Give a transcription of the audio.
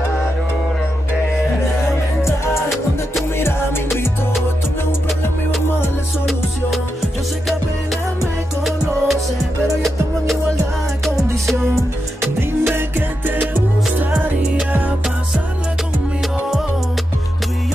Déjame entrar donde tu mirada me invitó. Esto no es un problema y vamos a darle solución. Yo sé que apenas me conoces, pero ya estamos en igualdad de condición. Dime qué te gustaría pasarla conmigo. Tú y yo.